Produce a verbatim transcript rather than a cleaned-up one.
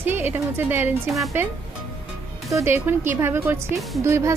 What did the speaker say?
এটা হচ্ছে দেড় ইঞ্চি মাপের। তো দেখুন কিভাবে করছি। দুই ভাঁজ।